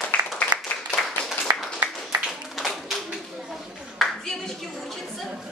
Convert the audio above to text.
Девочки учатся.